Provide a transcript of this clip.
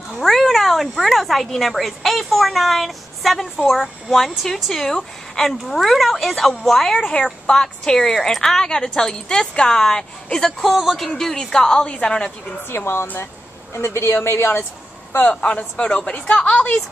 Bruno, and Bruno's ID number is A4974122, and Bruno is a wired hair fox terrier, and I gotta tell you, this guy is a cool looking dude. He's got all these, I don't know if you can see him well in the video, maybe on his photo, but he's got all these